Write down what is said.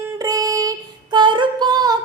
கருப்பா.